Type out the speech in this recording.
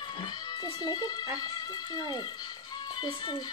Just make it actually like twist and.